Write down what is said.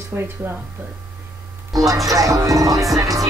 It's way too loud, but. Only 17.